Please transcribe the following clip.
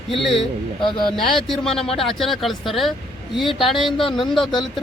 ಇಲ್ಲಿ ಅದು ನ್ಯಾಯ ತೀರ್ಮಾನ ಮಾಡಿ ಆಚೆನೆ ಕಳಿಸ್ತಾರೆ. ಈ ಠಾಣೆಯಿಂದ ನೊಂದ ದಲಿತರು.